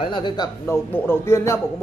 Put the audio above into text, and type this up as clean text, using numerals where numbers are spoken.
Đấy là cái cặp bộ đầu tiên nhá, bộ.